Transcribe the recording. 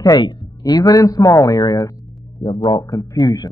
Case, even in small areas, you have wrought confusion.